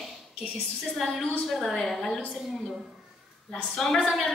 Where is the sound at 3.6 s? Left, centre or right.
Centre.